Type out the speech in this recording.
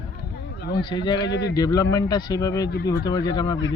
এবং সেই জায়গায় যদি ডেভেলপমেন্টটা সেইভাবে যদি হতে পারে, যেটা আমরা।